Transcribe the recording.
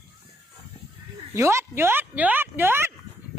หยุดหยุดหยุดหยุด